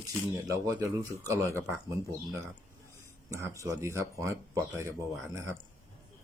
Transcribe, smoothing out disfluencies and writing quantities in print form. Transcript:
ชิมเนี่ยเราก็จะรู้สึกอร่อยกับผักเหมือนผมนะครับ สวัสดีครับ ขอให้ปลอดภัยจากเบาหวานนะครับ